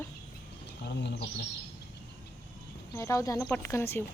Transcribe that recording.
काढून घे ना कपडे. नाही, राहू द्या ना, पटकनच येऊ.